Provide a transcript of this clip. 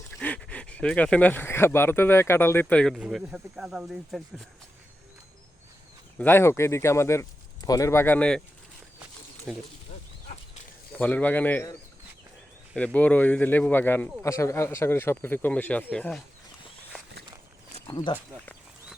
শেখ হাসিনা ভারতে যায় কাঁঠাল দিয়ে ইফতারি করতেছে। কাঁঠাল দিয়ে ইফতারি। যাই হোক, এদিকে আমাদের ফলের বাগানে বড় ওই যে লেবু বাগান, আশা করি সবকিছু কম বেশি আছে। হ্যাঁ।